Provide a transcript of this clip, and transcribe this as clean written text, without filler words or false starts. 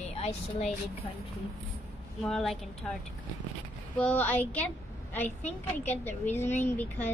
Isolated country, more like Antarctica. Well, I think I get the reasoning because.